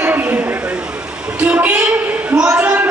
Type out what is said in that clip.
लेती है, क्योंकि नौजवान।